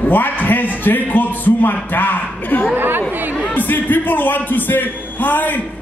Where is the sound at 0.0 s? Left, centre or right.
Left.